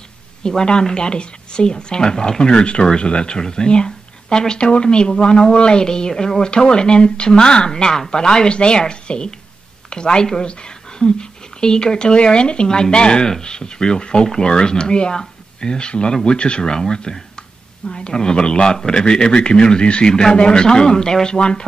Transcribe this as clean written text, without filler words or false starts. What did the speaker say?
He went on and got his seals. I've often heard stories of that sort of thing. Yeah. That was told to me by one old lady. It was told it in to Mom now, but I was there, see, because I was eager to hear anything like that. Yes, it's real folklore, isn't it? Yeah. Yes, a lot of witches around, weren't there? I don't know about a lot, but every community seemed to have one or two. Home. There was one.